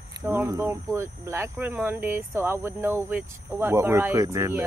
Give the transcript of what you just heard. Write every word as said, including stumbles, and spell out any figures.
So mm. I'm gonna put black rim on this so I would know which what, what we're putting in.